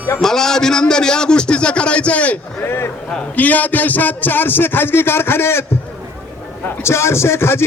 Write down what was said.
मला अभिनंदन या गोष्टीचं करायचंय की या देशात 400 खाजगी कारखाने आहेत, 400 खाजगी.